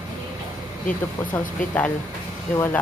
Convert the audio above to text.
Dito po sa ospital, eh wala.